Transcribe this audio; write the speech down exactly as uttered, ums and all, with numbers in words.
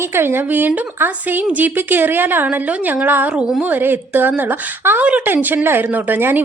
കഴിഞ്ഞാൽ വീണ്ടും ആ സെയിം ജീപ്പിൽ കയറിയാലാണല്ലോ ഞങ്ങൾ ആ റൂം വരെ എത്തുക എന്നുള്ള ആ ഒരു ടെൻഷനിലായിരുന്നു കേട്ടോ ഞാൻ.